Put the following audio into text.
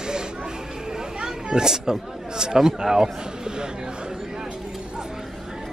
Somehow.